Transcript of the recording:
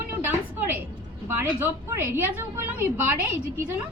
Dance করে, বারে job করে, রিয়াজও কইলাম এই বারে এই যে কি যেন।